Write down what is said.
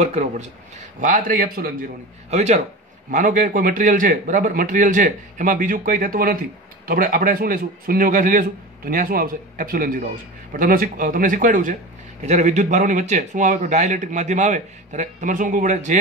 Work કરવો પડશે. વાત રહી એપ્સિલોન ઝીરોની. હવે વિચારો, માનો કે કોઈ મટીરિયલ છે, બરાબર? મટીરિયલ છે, એમાં બીજું કંઈ તત્વ નથી, તો આપણે શું લેશું? શૂન્ય અવકાશ લઈ લેશું. તો ત્યાં શું આવશે? એપ્સિલોન ઝીરો આવશે. પણ તમને શીખવાડ્યું છે કે જ્યારે વિદ્યુત ભારોની વચ્ચે શું આવે? તો ડાયલેક્ટ્રિક માધ્યમ આવે, ત્યારે તમારે શું કરવું પડે? જે